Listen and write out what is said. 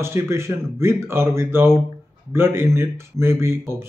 Constipation with or without blood in it may be observed.